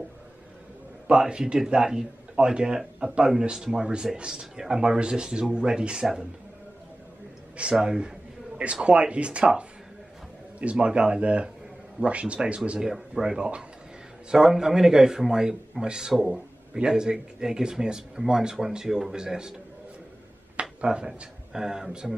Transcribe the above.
But if you did that, I get a bonus to my resist, and my resist is already 7. So it's quite, he's tough, is my guy, the Russian space wizard robot. So I'm going to go for my saw, because it gives me a -1 to your resist. Perfect. So I'm